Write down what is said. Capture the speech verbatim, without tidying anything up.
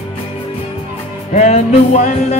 And the white